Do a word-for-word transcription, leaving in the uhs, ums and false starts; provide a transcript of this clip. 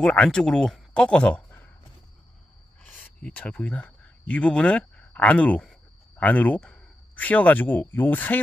이걸 안쪽으로 꺾어서, 잘 보이나? 이 부분을 안으로 안으로 휘어가지고 요 사이.